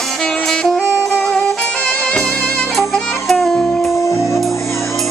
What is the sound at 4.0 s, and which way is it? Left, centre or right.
Music, left.